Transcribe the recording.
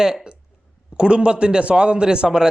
കുടുംബത്തിന്റെ സ്വാതന്ത്ര്യ സമര